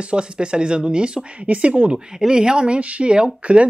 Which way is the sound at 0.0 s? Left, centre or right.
Right.